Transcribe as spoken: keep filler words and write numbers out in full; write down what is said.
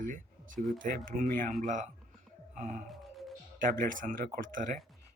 ಸಿಗುತ್ತೆ. ಭೂಮಿ ಆಮ್ಲ ಟ್ಯಾಬ್ಲೆಟ್ಸ್ ಅಂದರೆ ಕೊಡ್ತಾರೆ.